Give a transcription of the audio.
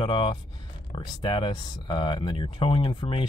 Shut off or status, and then your towing information.